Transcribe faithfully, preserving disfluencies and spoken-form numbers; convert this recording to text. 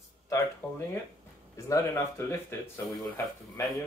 Start holding it. It's not enough to lift it, so we will have to manually.